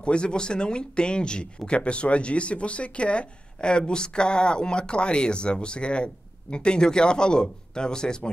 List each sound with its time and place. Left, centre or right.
0.0 s a man's voice: centre